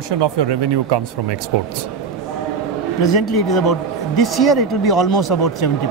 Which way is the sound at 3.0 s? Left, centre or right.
Left.